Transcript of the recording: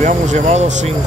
Habíamos llevado